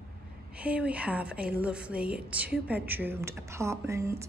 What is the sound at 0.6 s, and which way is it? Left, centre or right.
A woman's voice, centre.